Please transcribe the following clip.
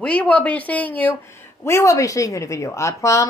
We will be seeing you. We will be seeing you in the video. I promise.